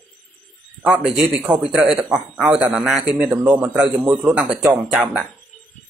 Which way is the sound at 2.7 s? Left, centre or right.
Centre.